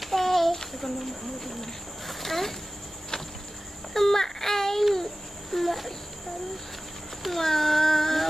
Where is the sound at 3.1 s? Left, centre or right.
Left.